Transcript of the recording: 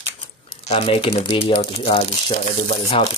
I'm making a video to show everybody how to